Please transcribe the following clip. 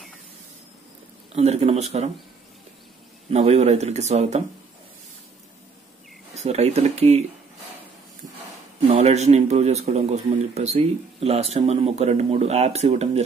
అందరికీ నమస్కారం. నవయువ రైతులకి స్వాగతం. సో రైతులకి నాలెడ్జ్ని ఇంప్రూవ్ చేసుకోవడం కోసం అని చెప్పేసి లాస్ట్ టైం మనం ఒక 2-3 యాప్స్ ఇవ్వడం జరిగింది.